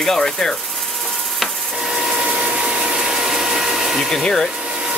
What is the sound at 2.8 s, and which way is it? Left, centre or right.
Ratchet, centre.